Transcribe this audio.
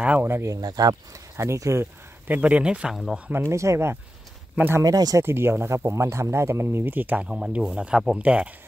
วนั่นเองนะครับ อันนี้คือเป็นประเด็นให้ฟังเนาะมันไม่ใช่ว่า มันทำไม่ได้ใช่ทีเดียวนะครับ ผมมันทำได้แต่มันมีวิธีการของมันอยู่นะครับ ผมแต่